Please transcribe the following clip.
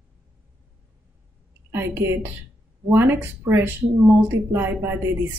I get one expression multiplied by the